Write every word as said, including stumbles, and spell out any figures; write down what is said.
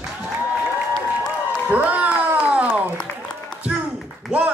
Crowd! Two, one.